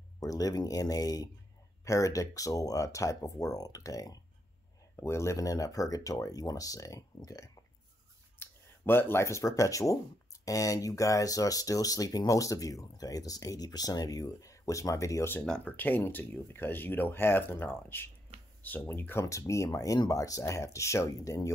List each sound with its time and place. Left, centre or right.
0.2 s speech: left
4.9 s speech: left
8.4 s speech: left
15.4 s speech: centre
15.7 s speech: left
19.2 s speech: left